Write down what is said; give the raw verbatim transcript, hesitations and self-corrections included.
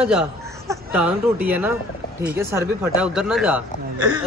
जा, टांग टूटी है ना, ठीक है, सर भी फटा, उधर ना जा।